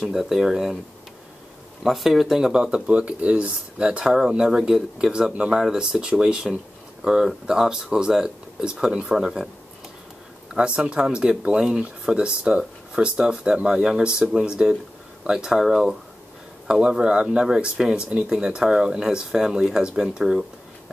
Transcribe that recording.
That they are in. My favorite thing about the book is that Tyrel never gives up no matter the situation or the obstacles that is put in front of him. I sometimes get blamed for stuff that my younger siblings did, like Tyrel. However, I've never experienced anything that Tyrel and his family has been through.